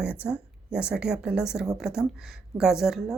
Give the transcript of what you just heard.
यासाठी आपल्याला सर्वप्रथम गाजरला.